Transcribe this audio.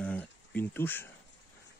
Une touche.